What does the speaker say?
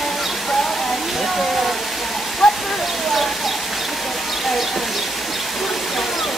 What bird?